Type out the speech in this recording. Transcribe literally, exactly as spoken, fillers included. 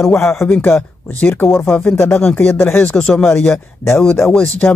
Waxaa xubinka wasiirka warfaafinta, dhaqanka iyo dalxiiska Soomaaliya, Daawud Aweys.